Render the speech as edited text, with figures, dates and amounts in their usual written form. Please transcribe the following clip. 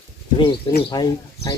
ตัวนี้ไผ